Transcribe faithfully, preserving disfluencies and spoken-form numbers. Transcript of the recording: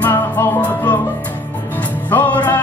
My horn to blow. Thought I.